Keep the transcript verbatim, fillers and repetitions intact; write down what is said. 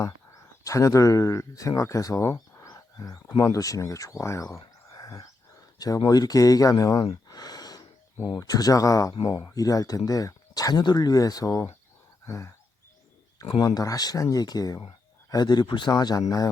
자녀들 생각해서 그만두시는 게 좋아요. 제가 뭐 이렇게 얘기하면 뭐 저자가 뭐 이래 할 텐데 자녀들을 위해서 그만둬 하시란 얘기예요. 애들이 불쌍하지 않나요?